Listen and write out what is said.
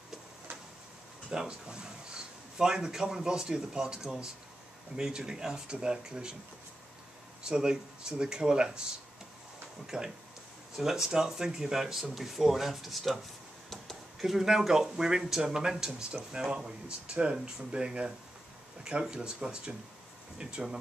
That was quite nice. Find the common velocity of the particles immediately after their collision. So they coalesce. Okay, so let's start thinking about some before and after stuff. Because we've now got, we're into momentum stuff now, aren't we? It's turned from being a calculus question into a